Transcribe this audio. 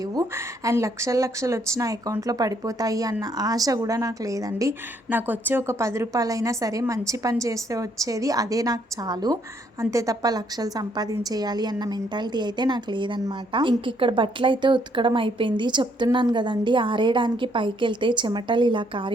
లేవు. అండ్ లక్షలు లక్షలు వచ్చిన అకౌంట్లో పడిపోతాయి అన్న ఆశ కూడా నాకు లేదండి. నాకు వచ్చే ఒక 10 రూపాయలైనా సరే మంచి పని చేస్తే వచ్చేది అదే నాకు చాలు. అంతే తప్ప లక్షలు సంపాదించేయాలి అన్న మెంటాలిటీ అయితే నాకు లేదనమాట. ఇంక ఇక్కడ బట్టలు అయితే ఉతకడం అయిపోయింది. చెప్తున్నాను కదండి, ఆరేయడానికి పైకి వెళ్తే చెమటలు ఇలా కారి.